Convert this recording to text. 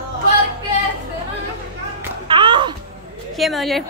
¿Por qué será? ¡Ah! Que me dolió.